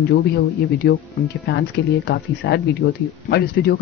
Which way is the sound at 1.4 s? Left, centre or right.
Left.